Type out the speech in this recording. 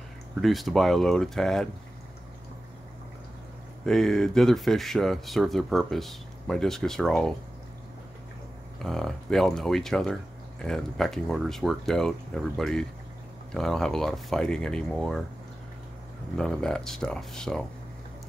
Reduce the bioload a tad. The other fish serve their purpose. My discus are all, they all know each other, and the pecking orders worked out. Everybody, you know, I don't have a lot of fighting anymore. None of that stuff. So.